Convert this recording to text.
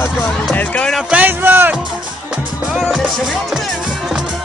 It's going on Facebook.